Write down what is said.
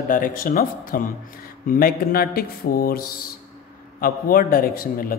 Direction of thumb. Magnetic force upward direction में लग।